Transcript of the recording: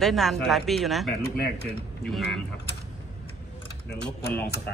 ได้นานหลายปีอยู่นะ แบตลูกแรกจะอยู่นานครับ เดี๋ยวรบกวนลองสตาร์ท